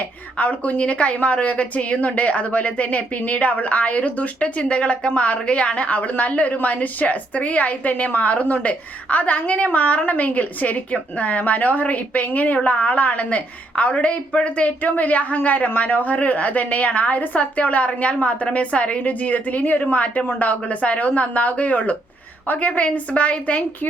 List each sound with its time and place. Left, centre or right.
0.3 s a woman's voice: left